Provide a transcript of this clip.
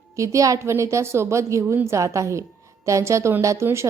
किती आठवणी त्या सोबत घेऊन जात आहे. त्यांच्या तोंडातून.